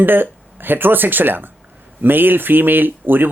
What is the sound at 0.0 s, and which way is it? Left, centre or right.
Speech, right.